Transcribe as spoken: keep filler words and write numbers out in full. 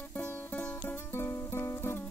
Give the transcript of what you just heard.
(no speech)